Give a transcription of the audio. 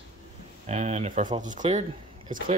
And if our fault is cleared, it's cleared.